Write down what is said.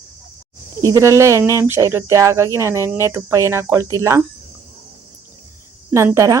ಇದರಲ್ಲೇ ಎಣ್ಣೆ ಅಂಶ ಇರುತ್ತೆ, ಹಾಗಾಗಿ ನಾನು ಎಣ್ಣೆ ತುಪ್ಪ ಏನು ಹಾಕ್ಕೊಳ್ತಿಲ್ಲ. ನಂತರ.